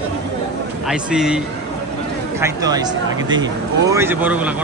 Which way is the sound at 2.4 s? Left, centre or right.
Centre.